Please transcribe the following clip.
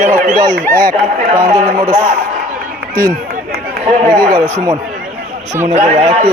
Hospital 1, প্রাঞ্জল motors 3। এগিয়ে গেল সুমন, সুমনের গোল আরেকটি।